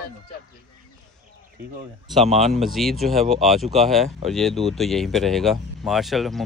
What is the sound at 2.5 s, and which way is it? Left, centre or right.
Speech, centre.